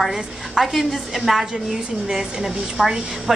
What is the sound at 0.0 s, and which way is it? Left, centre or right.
A woman's voice, centre.